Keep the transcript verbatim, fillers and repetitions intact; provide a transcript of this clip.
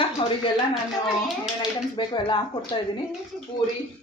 ಅವರಿಗೆಲ್ಲ ನಾನು ಏನೇನು ಐಟಮ್ಸ್ ಬೇಕೋ ಎಲ್ಲ ಹಾಕ್ಕೊಡ್ತಾ ಇದ್ದೀನಿ. ಪೂರಿ.